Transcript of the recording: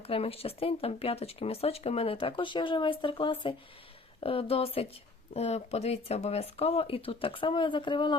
Окремих частин, там п'яточки, мисочки. У мене також є вже майстер-класи досить. Подивіться обов'язково. І тут так само я закривала.